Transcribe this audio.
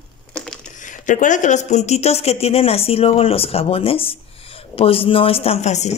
Recuerda que los puntitos que tienen así luego los jabones, pues no es tan fácil.